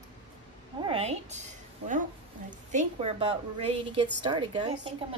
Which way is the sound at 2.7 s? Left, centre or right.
Right.